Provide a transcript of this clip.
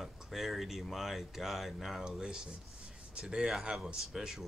Clarity, my God. Now listen, today I have a special